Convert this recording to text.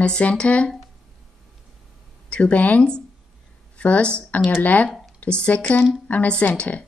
The center, 2 bands, first on your left, the second on the center.